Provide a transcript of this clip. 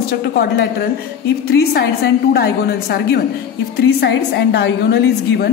Construct a quadrilateral if three sides and two diagonals are given. If three sides and diagonal is given.